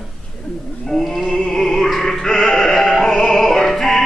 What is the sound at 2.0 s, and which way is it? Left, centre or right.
Music, centre.